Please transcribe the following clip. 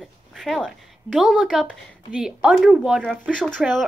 Trailer. Go look up the underwater official trailer.